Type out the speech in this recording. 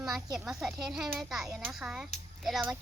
มาเก็บมะเขือเทศให้แม่ต่ายกันนะคะ เดี๋ยวเรามา